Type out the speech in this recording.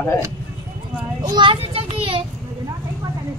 है। वहाँ से चल जाइए।